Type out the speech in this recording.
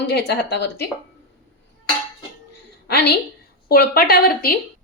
घ्यायचा हातावरती आणि पोळपाटावरती.